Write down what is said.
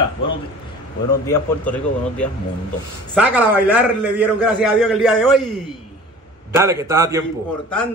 Buenos días, Puerto Rico, buenos días, mundo. Sácala a bailar, le dieron gracias a Dios en el día de hoy. Dale, que estás a tiempo. Importante.